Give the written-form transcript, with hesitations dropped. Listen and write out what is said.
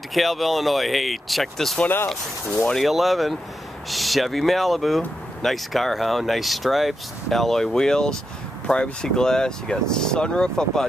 DeKalb, Illinois. Hey, check this one out. 2011 Chevy Malibu. Nice car, huh? Nice stripes, alloy wheels, privacy glass. You got sunroof up on